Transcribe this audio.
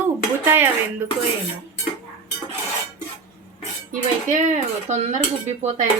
ఉబ్బుతాయి అవి, ఎందుకో ఏమో. ఇవైతే తొందరగా ఉబ్బిపోతాయి.